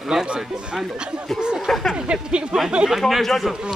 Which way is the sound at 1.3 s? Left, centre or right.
Centre.